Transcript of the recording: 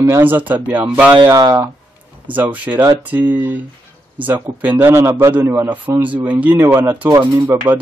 Wameanza tabia mbaya za usherati, za kupendana na bado ni wanafunzi, wengine wanatoa mimba bado.